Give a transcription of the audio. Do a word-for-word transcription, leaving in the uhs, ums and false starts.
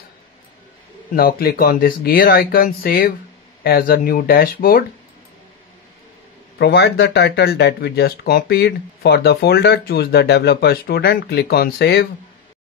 Now click on this gear icon, save as a new dashboard. Provide the title that we just copied. For the folder, choose the developer student, click on save.